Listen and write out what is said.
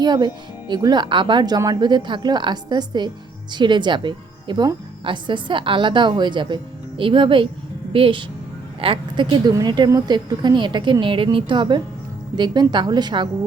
হবে, এগুলো আবার জমাট বেঁধে থাকলেও আস্তে আস্তে ছেড়ে যাবে এবং আস্তে আস্তে আলাদাও হয়ে যাবে। এইভাবেই বেশ 1 থেকে 2 মিনিটের মতো একটুখানি এটাকে নেড়ে নিতে হবে। দেখবেন তাহলে সাগু।